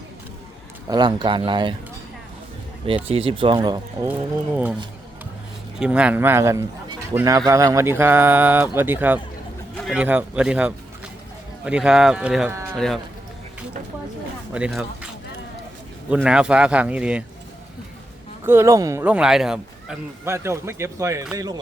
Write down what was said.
อลังการหลาย เวท42ดอก โอ้ ทีมงานมากัน คุณนาฟ้าข้างสวัสดีครับสวัสดีครับสวัสดีครับสวัสดีครับสวัสดีครับสวัสดีครับสวัสดีครับสวัสดีครับ อุ่นหนาฟ้าข้างนี่ดี คือลงหลายนะครับ อันว่าเจ้าไม่เก็บซอยได้ลง